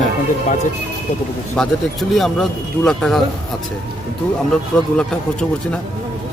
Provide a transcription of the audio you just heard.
আপনাদের বাজেট কতটুকু? Budget actually আমরা 2 লাখ টাকা আছে, কিন্তু আমরা পুরো 2 লাখ টাকা খরচ করছি না।